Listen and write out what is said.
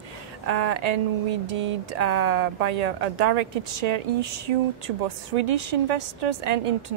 And we did by a directed share issue to both Swedish investors and